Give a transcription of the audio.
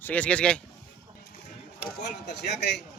Sige, sige, sige. Kuan ang siya kay.